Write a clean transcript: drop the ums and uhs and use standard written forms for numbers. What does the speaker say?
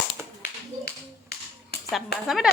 શાબાશ બેટા.